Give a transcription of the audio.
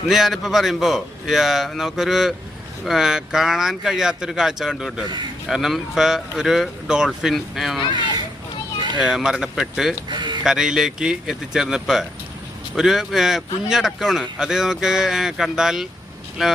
ഇന്ന് ഞാനിപ്പോൾ പറയുമ്പോൾ നമുക്കൊരു കാണാൻ കഴിയാത്തൊരു കാഴ്ച കണ്ടുകൊണ്ടാണ്. കാരണം ഇപ്പോൾ ഒരു ഡോൾഫിൻ മരണപ്പെട്ട് കരയിലേക്ക് എത്തിച്ചേർന്നപ്പോൾ ഒരു കുഞ്ഞടക്കമാണ്. അത് നമുക്ക് കണ്ടാൽ.